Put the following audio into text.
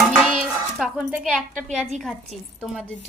আমি তখন থেকে একটা পেঁয়াজই খাচ্ছি তোমাদের জন্য।